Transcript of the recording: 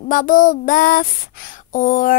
Bubble bath or